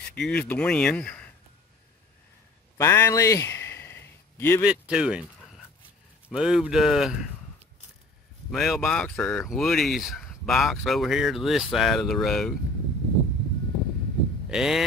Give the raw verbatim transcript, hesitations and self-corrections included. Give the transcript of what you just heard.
Excuse the wind. Finally, give it to him. Moved the mailbox or Woody's box over here to this side of the road. And